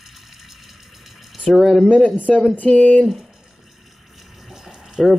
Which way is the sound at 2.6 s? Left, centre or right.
Centre.